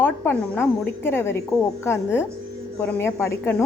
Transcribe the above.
Start பண்ணோம்னா முடிக்கிற வரைக்கும் உட்காந்து பொறுமையாக படிக்கணும்.